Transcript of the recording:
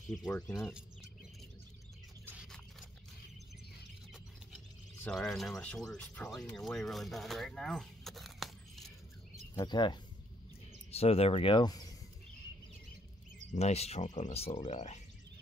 Keep working it. Sorry, I know my shoulder's probably in your way really bad right now. Okay, so there we go. Nice trunk on this little guy.